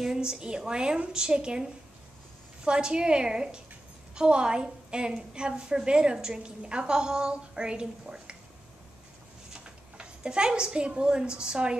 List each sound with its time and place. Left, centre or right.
0.0 s a woman's voice: centre
9.5 s a woman's voice: centre